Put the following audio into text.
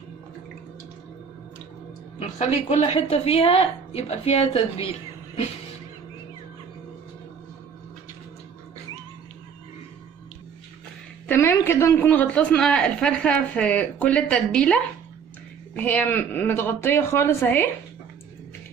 نخلي كل حتة فيها يبقى فيها تتبيل. تمام كده نكون غطسنا الفرخة في كل التتبيلة، هي متغطية خالص اهي.